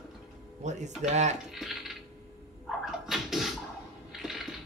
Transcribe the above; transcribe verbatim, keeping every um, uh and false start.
What is that?